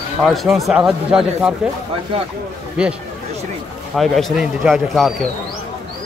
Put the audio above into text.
هاي شلون سعر هالدجاجه كاركه؟ هاي كاركه. بيش؟ 20. هاي ب 20 دجاجه كاركه.